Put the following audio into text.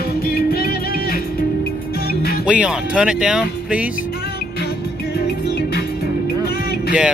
We on. Turn it down, please. Yeah,